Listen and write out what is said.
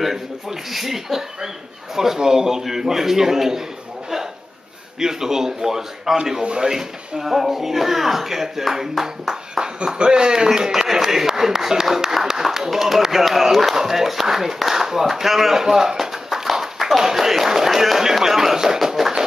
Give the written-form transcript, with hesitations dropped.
First of all, we'll do nearest the hole. Nearest the hole was Andy Gobright. And he is getting. Excuse me. Camera. Hey, cameras.